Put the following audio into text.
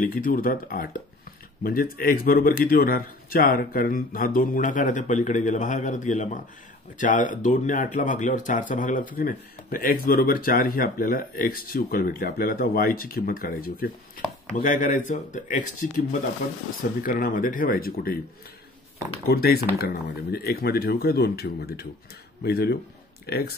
किती उरतात? 8. म्हणजेच एक्स बरोबर किती होणार? 4. कारण हा 2 गुणाकारात पलीकडे गेला, भागाकारात गेला. मग 4 2ने 8ला भागल्यावर 4चा भाग लागतो की नाही? मग एक्स बरोबर 4 ही आपल्याला एक्सची उकल भेटली. आपल्याला आता वायची किंमत काढायची. ओके, मग काय करायचं? तर एक्सची किंमत आपण समीकरणामध्ये ठेवायची, कुठेही, कोणत्याही समीकरणामध्ये, म्हणजे 1 मध्ये ठेवू किंवा 2 मध्ये ठेवू. मग इथं लिहू एक्स.